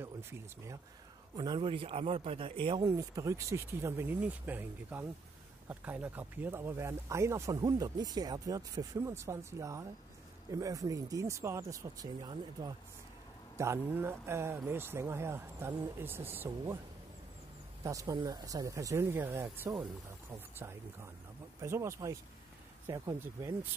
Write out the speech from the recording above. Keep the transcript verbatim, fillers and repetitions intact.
Und vieles mehr. Und dann wurde ich einmal bei der Ehrung nicht berücksichtigt, dann bin ich nicht mehr hingegangen. Hat keiner kapiert, aber während einer von hundert nicht geehrt wird, für fünfundzwanzig Jahre im öffentlichen Dienst war, das vor zehn Jahren etwa, dann, äh, nee, ist länger her, dann ist es so, dass man seine persönliche Reaktion darauf zeigen kann. Aber bei sowas war ich sehr konsequent.